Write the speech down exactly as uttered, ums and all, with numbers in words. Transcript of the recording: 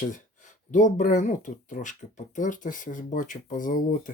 Добре, ну, тут трошки потертися, ось бачу, позолоти.